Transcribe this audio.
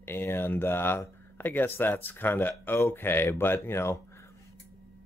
And I guess that's kind of okay, but you know,